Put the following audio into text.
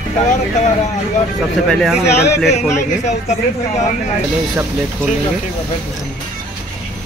सबसे पहले हम निडल प्लेट खोलेंगे, पहले इसका प्लेट खोल लेंगे।